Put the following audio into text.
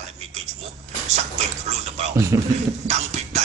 មានគេឈ្មោះស័កពេញខ្លួនតែម្ដងតាំងពីតែ។